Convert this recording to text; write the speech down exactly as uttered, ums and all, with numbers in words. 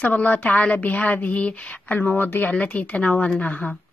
الله تعالى بهذه المواضيع التي تناولناها.